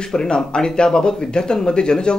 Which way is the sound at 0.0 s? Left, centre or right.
Centre.